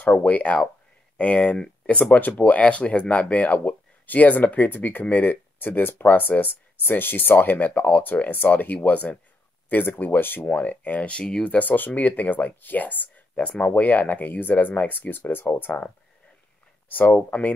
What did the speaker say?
Her way out. And it's a bunch of bull. Ashley has not been, she hasn't appeared to be committed to this process since she saw him at the altar and saw that he wasn't physically what she wanted. And she used that social media thing as like, yes, that's my way out, and I can use that as my excuse for this whole time. So, I mean,